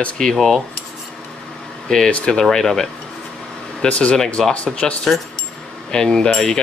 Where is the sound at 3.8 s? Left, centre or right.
Left.